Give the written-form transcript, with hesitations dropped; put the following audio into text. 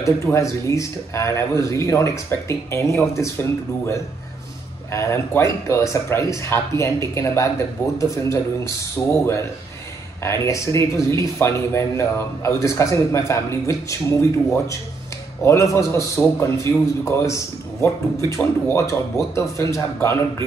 Gadar 2 has released and I was really not expecting any of this film to do well. And I'm quite surprised, happy and taken aback that both the films are doing so well. And yesterday it was really funny when I was discussing with my family which movie to watch. All of us were so confused because which one to watch, or both the films have garnered great.